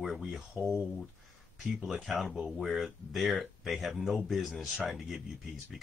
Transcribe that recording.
Where we hold people accountable, where they have no business trying to give you peace.